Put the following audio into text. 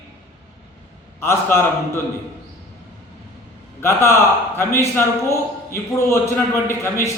ఆస్కారం ఉంటుంది. గత కమిషనర్కు ఇప్పుడు వచ్చినటువంటి కమిషనర్.